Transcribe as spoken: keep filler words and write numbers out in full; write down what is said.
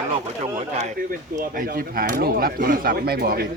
โรคหัวจงหัวใจ ไอ้ชิบหายลูกรับโทรศัพท์ไม่บอกอีก